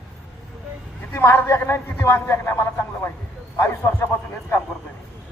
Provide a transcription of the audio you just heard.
किती मार द्या नाही, किती वांग द्या नाही, मला चांगलं माहिती आहे. 22 वर्षापासून हेच काम करतोय मी.